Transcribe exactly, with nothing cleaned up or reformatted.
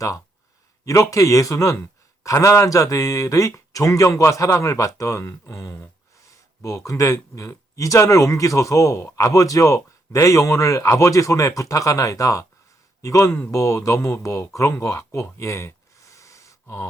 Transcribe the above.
이렇게 예수는 가난한 자들의 존경과 사랑을 받던 어, 뭐 근데 이 잔을 옮기소서, 아버지여 내 영혼을 아버지 손에 부탁하나이다. 이건 뭐 너무 뭐 그런 것 같고, 예. 어.